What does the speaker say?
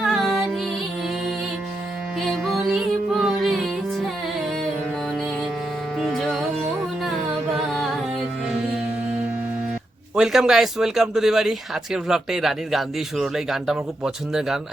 কেবলই পড়েছে মনে যমুনা বাড়ি। Welcome guys, welcome to the বাড়ি। আজকের ভ্লগটা এই রানীর গান দিয়ে শুরু হলো। এই গানটা আমার খুব পছন্দের গান।